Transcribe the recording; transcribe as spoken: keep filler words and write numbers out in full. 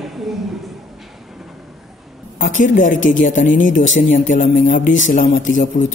Akhir dari kegiatan ini, dosen yang telah mengabdi selama tiga puluh.